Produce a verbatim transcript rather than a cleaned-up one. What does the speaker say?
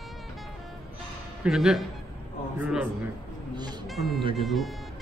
なんかね、いろいろあるね。あるんだけど。